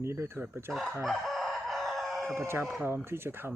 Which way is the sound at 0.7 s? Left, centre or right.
Centre.